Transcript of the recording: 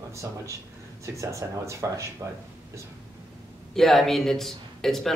Of so much success? I know it's fresh, but just... Yeah, I mean, it's been